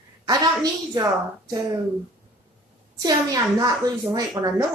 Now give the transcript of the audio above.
I don't need y'all to tell me I'm not losing weight when I know